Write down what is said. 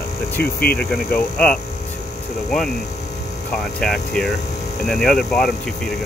The 2 feet are going to go up to the one contact here, and then the other bottom 2 feet are going